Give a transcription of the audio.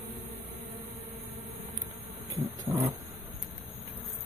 Can't tell.